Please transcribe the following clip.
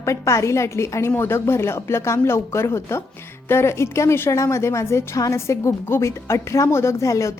पट पारी लाटली आणि मोदक भरलं, आपलं काम लवकर होतं. तर इतक्या मिश्रणामध्ये माझे छान असे गुबगुबीत 18 मोदक झाले होते.